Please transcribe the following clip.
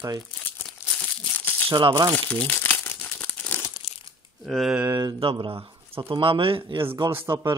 Tutaj strzela bramki. Dobra, co tu mamy? Jest goalstopper